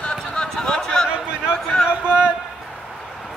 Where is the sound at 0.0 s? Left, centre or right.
Centre.